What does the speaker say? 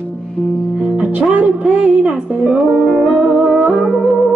I try to play nice, but oh.